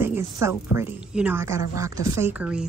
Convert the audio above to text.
Thing is so pretty. You know, I gotta rock the fakery.